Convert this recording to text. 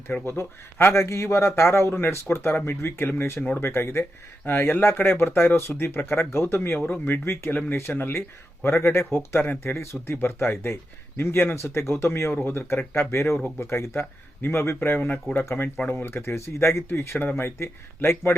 ಹೇಳ್ಬೋದು. ಹಾಗಾಗಿ ಈ ವಾರ ತಾರಾ ಅವರು ನಡೆಸ್ಕೊಡ್ತಾರ mid weak elimination ನೋಡಬೇಕಾಗಿದೆ. ಎಲ್ಲ ಕಡೆ ಬರ್ತಾ ಇರೋ ಸುದ್ದಿ ಪ್ರಕಾರ ಗೌತಮಿ ಅವರು mid weak elimination ಅಲ್ಲಿ ಹೊರಗಡೆ ಹೋಗ್ತಾರೆ ಅಂತ ಹೇಳಿ ಸುದ್ದಿ ಬರ್ತಾ ಇದೆ. ನಿಮ್ಗೆ ಅನ್ಸುತ್ತೆ? ಗೌತಮಿ ಅವರು ಹೋದ್ರೆ ಕರೆಕ್ಟಾ, ಬೇರೆಯವ್ರು ಹೋಗ್ಬೇಕಾಗಿತ್ತಾ? ನಿಮ್ಮ ಅಭಿಪ್ರಾಯವನ್ನ ಕೂಡ ಕಮೆಂಟ್ ಮಾಡುವ ಮೂಲಕ ತಿಳಿಸಿ. ಇದಾಗಿತ್ತು ಈ ಕ್ಷಣದ ಮಾಹಿತಿ. ಲೈಕ್ ಮಾಡಿ.